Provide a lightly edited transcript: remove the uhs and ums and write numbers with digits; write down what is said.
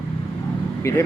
ปิดให้